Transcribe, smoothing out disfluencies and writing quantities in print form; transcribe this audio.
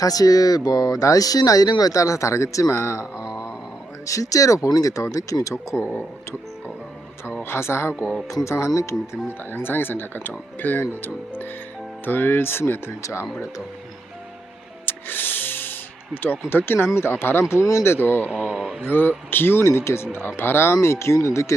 사실 뭐 날씨나 이런 거에 따라서 다르겠지만 실제로 보는 게 더 느낌이 좋고 더 화사하고 풍성한 느낌이 듭니다. 영상에서는 약간 좀 표현이 좀 덜 스며들죠, 아무래도. 조금 덥긴 합니다. 바람 부는데도 기운이 느껴진다. 바람의 기운도 느껴.